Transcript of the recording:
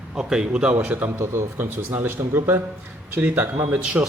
Ok, udało się tam to w końcu znaleźć tą grupę. Czyli tak, mamy trzy